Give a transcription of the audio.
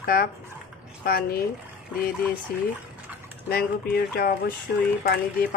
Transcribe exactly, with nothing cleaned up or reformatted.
Cup পানি দিয়ে দিয়েছি। ম্যাঙ্গো পিউরিটা অবশ্যই পানি দিয়ে।